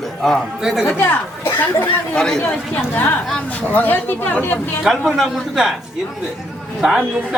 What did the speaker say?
கல்புரம் நான் கொடுத்துட்டேன், இருக்குது. சாமி கும்பிட்டு.